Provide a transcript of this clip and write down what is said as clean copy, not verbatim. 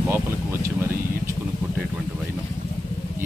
లోపలికి వచ్చి మరీ ఈడ్చుకుని కొట్టేటువంటి వైనం.